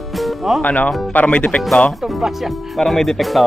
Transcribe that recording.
Oh? Ano? Parang may depekto? Tumba siya. Parang may depekto.